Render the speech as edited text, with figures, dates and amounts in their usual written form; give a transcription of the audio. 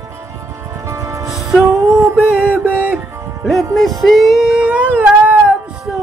So baby, let me see your love. So.